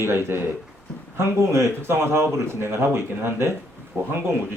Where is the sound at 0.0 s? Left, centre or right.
Right.